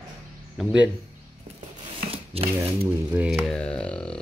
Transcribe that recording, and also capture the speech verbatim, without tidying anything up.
Long Biên. Đây em gửi về.